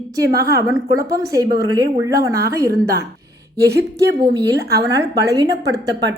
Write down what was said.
நிச்சயமாக அவன் குழப்பம் செய்பவர்களில் உள்ளவனாக இருந்தான். எகிப்திய பூமியில் அவனால் பலவீனப்படுத்தப்பட்ட.